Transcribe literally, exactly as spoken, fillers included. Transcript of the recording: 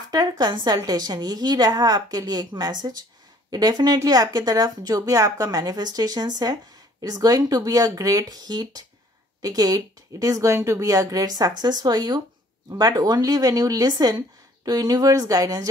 After consultation. यही रहा आपके लिए एक मैसेज। डेफिनेटली आपके तरफ जो भी आपका मैनिफेस्टेशंस है, it's going to be a great hit, ठीक है? It it is going to be a great success for you, but only when you listen to universe guidance.